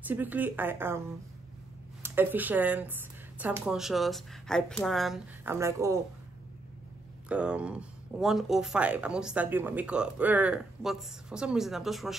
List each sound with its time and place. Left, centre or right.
0.0 s speech: centre
2.0 s speech: centre
7.2 s speech: centre